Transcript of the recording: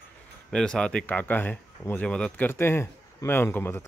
मेरे साथ एक काका हैं, वो मुझे मदद करते हैं, मैं उनको मदद।